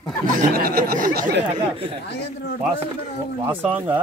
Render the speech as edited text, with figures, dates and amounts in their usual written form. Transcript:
అయితే అక్క, వాస్తవంగా.